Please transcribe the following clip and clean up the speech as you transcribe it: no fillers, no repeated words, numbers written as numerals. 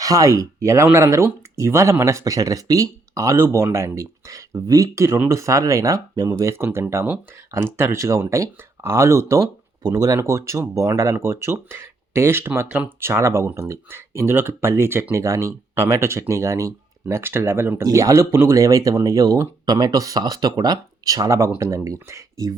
Hi, ఎలా ఉన్నారు అందరూ? ఇవాళ మన స్పెషల్ రెసిపీ ఆలు బోండా అండి. వీక్కి 2 సార్లైనా మేము వేసుకుని తింటాము, అంత రుచిగా ఉంటాయి. ఆలుతో పునుగులు అనుకోవచ్చు, బోండాలు అనుకోవచ్చు, టేస్ట్ మాత్రం చాలా బాగుంటుంది. ఇందులోకి పల్లీ చట్నీ కానీ టొమాటో చట్నీ కానీ నెక్స్ట్ లెవెల్ ఉంటుంది. ఈ ఆలు పునుగులు ఏవైతే ఉన్నాయో టొమాటో సాస్తో కూడా చాలా బాగుంటుందండి. ఈ